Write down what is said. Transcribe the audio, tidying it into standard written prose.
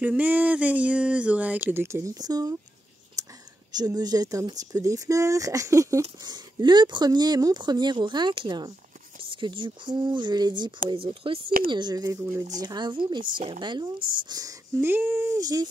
Le merveilleux oracle de Calypso. Je me jette un petit peu des fleurs. Mon premier oracle, puisque du coup, je l'ai dit pour les autres signes, je vais vous le dire à vous, mes chères balances. Mais j'ai